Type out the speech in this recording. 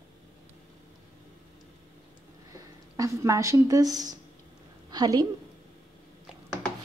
I have mashing this haleem.